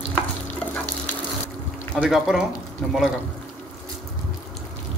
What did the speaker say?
அதுக்கப்புறம் இந்த மிளகா.